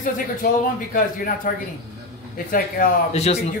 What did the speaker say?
Still take control of them because you're not targeting. It's like It's just you.